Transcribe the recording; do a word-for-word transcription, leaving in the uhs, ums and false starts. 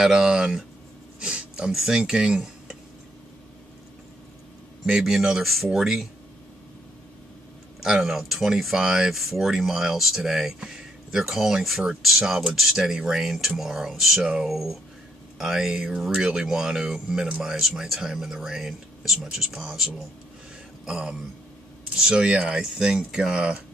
On, I'm thinking maybe another forty, I don't know, twenty-five, forty miles today. They're calling for solid, steady rain tomorrow, so I really want to minimize my time in the rain as much as possible. Um, so yeah, I think, uh,